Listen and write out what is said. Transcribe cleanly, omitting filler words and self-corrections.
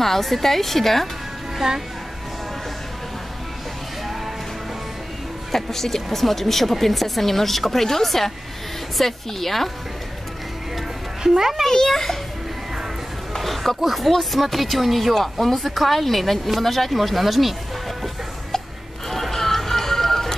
Майлз летающий, да? Да. Так, пошлите, посмотрим еще по принцессам немножечко пройдемся. София. Мама. Какой хвост, смотрите, у нее. Он музыкальный, на него нажать можно. Нажми.